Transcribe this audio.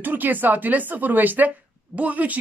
Türkiye saatiyle 05'te bu 3.